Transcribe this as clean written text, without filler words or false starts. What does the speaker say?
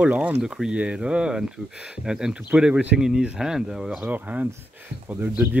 On the Creator and to put everything in His hand or her hands for the.